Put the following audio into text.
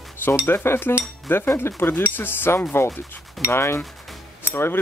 So definitely, definitely produces some voltage. 9. So every